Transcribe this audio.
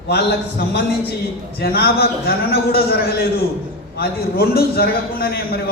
వాళ్ళకి సంబంధించి జనాభా గణన కూడా జరగలేదు. అది రెండు జరగకుండానే మరి.